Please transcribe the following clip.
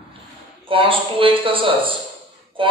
Cos 2x तसाच.